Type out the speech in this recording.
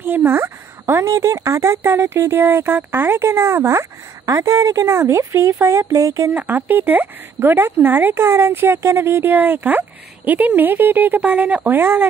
හිමා. ඔන්න ඉතින් අදත් අලුත් වීඩියෝ එකක් අරගෙන ආවා. අද අරගෙන ආවේ Free Fire play කරන අපිට ගොඩක් නරක ආරංචියක් යන වීඩියෝ එකක්. ඉතින් මේ වීඩියෝ එක බලන ඔයාලට